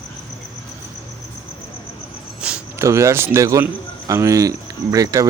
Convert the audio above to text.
তো ভিউয়ার্স দেখুন, আমি ব্রেকটা।